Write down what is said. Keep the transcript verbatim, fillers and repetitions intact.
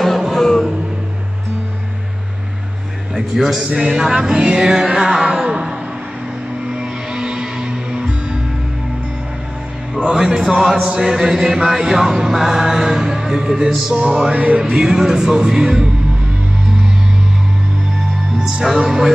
Blue. Like you're saying I'm here now. Loving thoughts living in my young mind. Give this boy a beautiful view. And tell him with.